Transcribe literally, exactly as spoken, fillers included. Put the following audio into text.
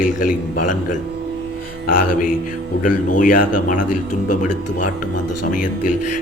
செயல்களின் பலன்கள். ஆகவே உடல் நோயாக மனதில் துன்பம் எடுத்து வாட்டும் அந்த சமயத்தில்.